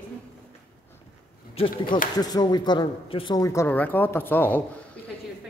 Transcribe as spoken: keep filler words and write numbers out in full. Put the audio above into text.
Just because, just so we've got a, just so we've got a record, that's all. Because you